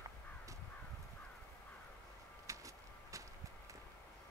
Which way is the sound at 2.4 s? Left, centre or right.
Right.